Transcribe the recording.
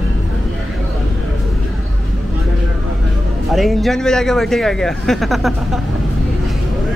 अरे इंजन में जाके बैठेगा क्या?